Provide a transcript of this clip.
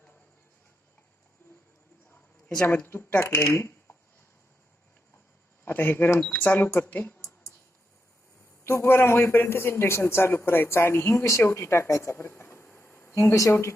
ह्याच्यामध्ये तूप टाकलंय मी. आता हे गरम चालू करते. तूप गरम होईपर्यंतच इंडक्शन चालू करायचं आणि हिंग शेवटी टाकायचा बरं का. हिंग शेवटी.